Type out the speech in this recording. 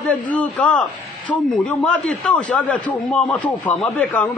ꓔꓯ ꓜꓲ ꓗꓹ ꓞꓳ ꓟꓳꓽ ꓡꓰ ꓟ ꓔꓲ ꓔꓳꓸ ꓫꓬꓹ ꓗꓷ ꓞꓳ ꓟ ꓟ ꓞꓳ ꓒ ꓟ ꓐꓯ ꓗꓹ ꓥꓳ